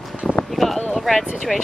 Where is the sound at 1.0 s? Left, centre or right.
Centre.